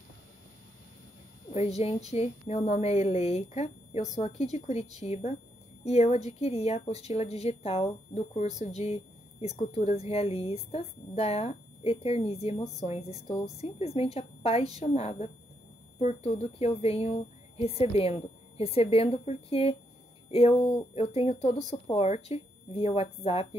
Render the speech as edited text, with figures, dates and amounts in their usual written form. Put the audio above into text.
Oi, gente, meu nome é Eleika, eu sou aqui de Curitiba e eu adquiri a apostila digital do curso de Esculturas Realistas da Eternize Emoções. Estou simplesmente apaixonada por tudo que eu venho recebendo. Recebendo porque eu tenho todo o suporte via WhatsApp.